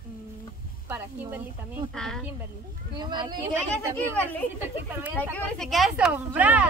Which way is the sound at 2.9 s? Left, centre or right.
Centre.